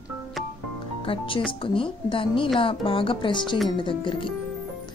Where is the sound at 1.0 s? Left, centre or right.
Left.